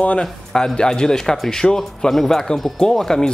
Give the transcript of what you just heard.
A Adidas caprichou, o Flamengo vai a campo com a camisa.